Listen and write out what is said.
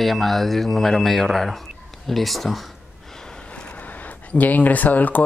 Llamadas, es un número medio raro. Listo. Ya he ingresado el código.